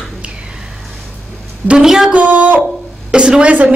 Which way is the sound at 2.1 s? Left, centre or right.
Right.